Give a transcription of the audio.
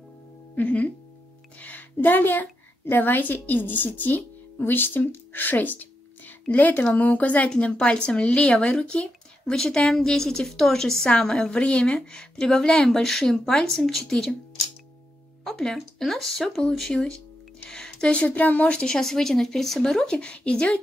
Угу. Далее давайте из 10 вычтем 6. Для этого мы указательным пальцем левой руки вычитаем 10 и в то же самое время прибавляем большим пальцем 4. Опля, у нас все получилось. То есть вот прям можете сейчас вытянуть перед собой руки и сделать.